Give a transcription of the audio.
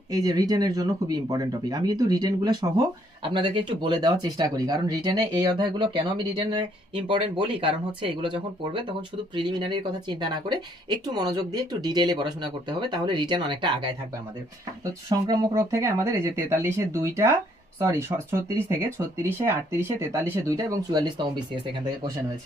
এই যে রিটেনের জন্য খুবই ইম্পর্টেন্ট টপিক। আমি কিন্তু রিটেনগুলো সহ আপনাদেরকে একটু বলে দেওয়ার চেষ্টা করি, কারণ রিটেনে এই অধ্যায়গুলো কেন আমি রিটেনে ইম্পর্টেন্ট বলি, কারণ হচ্ছে এগুলো যখন পড়বেন তখন শুধু প্রিলিমিনারির কথা চিন্তা না করে একটু মনোযোগ দিয়ে একটু ডিটেইলে পড়াশোনা করতে হবে, তাহলে রিটেন অনেকটা আগায় থাকবে আমাদের। তো সংক্রামক রোগ থেকে আমাদের এই যে 43-এ দুইটা, সরি 36 থেকে 36-এ, 38-এ, 43-এ দুইটা এবং 44তম বিসিএস এখান থেকে কোশ্চেন হয়েছে।